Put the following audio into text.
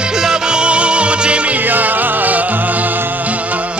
La vuci mia.